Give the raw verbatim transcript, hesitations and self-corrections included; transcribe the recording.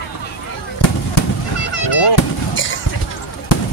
โอ้